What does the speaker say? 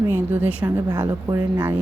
আমি দুধের সঙ্গে ভালো করে নাড়িয়ে।